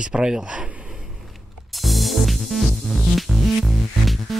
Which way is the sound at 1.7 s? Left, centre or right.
Centre.